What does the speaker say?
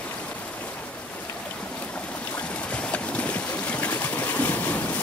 (no speech)